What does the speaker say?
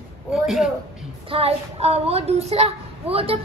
वो जो था वो दूसरा वो तो।